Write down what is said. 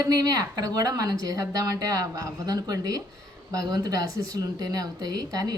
అక్కడ కూడా మనం చేసేద్దామంటే అవ్వదనుకోండి, భగవంతుడి ఆశీస్సులు ఉంటేనే అవుతాయి. కానీ.